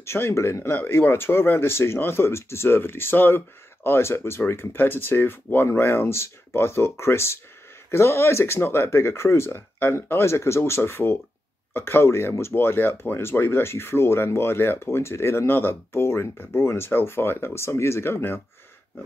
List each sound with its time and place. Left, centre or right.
0.0 s speech: left